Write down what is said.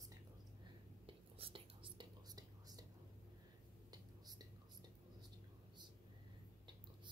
Tingles, tingles, tingles, tingles, tingles, tingles, tingles, tingles, tingles, tingles.